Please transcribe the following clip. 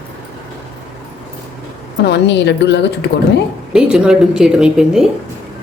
మనం అన్ని లడ్డూలాగా చుట్టుకోవడమే. జొన్న లడ్డూలు చేయడం అయిపోయింది.